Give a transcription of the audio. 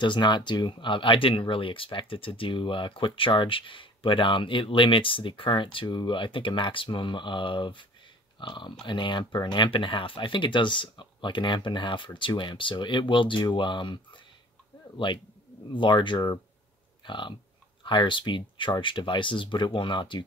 Does not do, I didn't really expect it to do quick charge, but it limits the current to, I think, a maximum of an amp or an amp and a half. I think it does like an amp and a half or 2 amps. So it will do like larger, higher speed charge devices, but it will not do